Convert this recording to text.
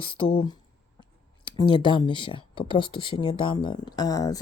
Prostu nie damy się, po prostu się nie damy.